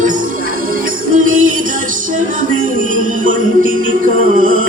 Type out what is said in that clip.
నీ దర్శనమే ఇమ్మంటిని.